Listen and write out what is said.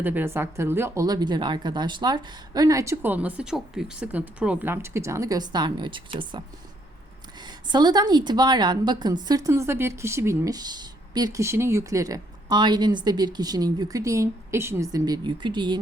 Da biraz aktarılıyor olabilir arkadaşlar. Önü açık olması çok büyük sıkıntı, problem çıkacağını göstermiyor açıkçası. Salıdan itibaren bakın sırtınıza bir kişi binmiş, bir kişinin yükleri. Ailenizde bir kişinin yükü deyin, eşinizin bir yükü deyin.